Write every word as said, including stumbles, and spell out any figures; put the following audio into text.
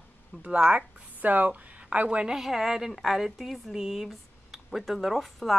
black. So I went ahead and added these leaves with the little flower.